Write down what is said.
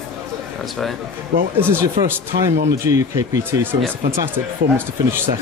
That's right. Well, this is your first time on the GUKPT, so it's a fantastic performance to finish second.